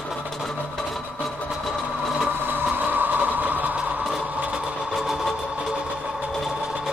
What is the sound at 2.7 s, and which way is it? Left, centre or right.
Train, right.